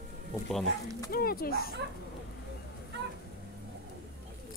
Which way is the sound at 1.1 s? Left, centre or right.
Left.